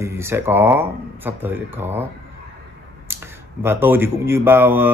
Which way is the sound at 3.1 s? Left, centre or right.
Centre.